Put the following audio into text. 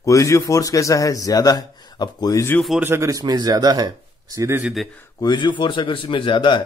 Cohesive force कैसा है, ज्यादा है। अब कोहेसिव फोर्स अगर इसमें ज्यादा है, सीधे सीधे कोहेसिव फोर्स अगर इसमें ज्यादा है।